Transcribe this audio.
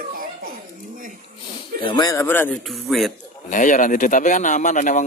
Damai tapi ora duwe duit. Lah ya ora duwe, tapi kan aman nek wong.